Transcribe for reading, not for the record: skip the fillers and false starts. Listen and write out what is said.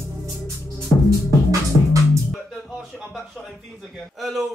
But then, oh shit, I'm back shotting fiends again. Hello.